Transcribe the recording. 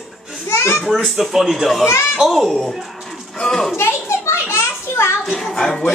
Bruce the funny dog. Oh! Oh. Nathan might ask you out because I would.